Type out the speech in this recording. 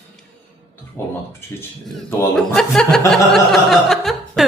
Dur, olmadı bu hiç doğal olmadı.